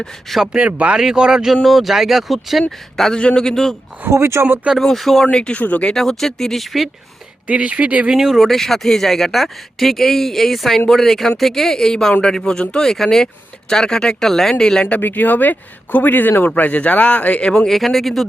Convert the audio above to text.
স্বপ্নের বাড়ি করার জন্য জায়গা খুঁজছেন, তাদের জন্য কিন্তু খুবই চমৎকার এবং সুবর্ণ একটি সুযোগ। এটা হচ্ছে 30 ফিট এভিনিউ রোডের সাথে এই জায়গাটা, ঠিক এই সাইনবোর্ডের এখান থেকে এই বাউন্ডারি পর্যন্ত এখানে 4 কাঠা একটা ল্যান্ড। এই ল্যান্ডটা বিক্রি হবে খুবই রিজনেবল প্রাইসে। যারা এবং এখানে কিন্তু।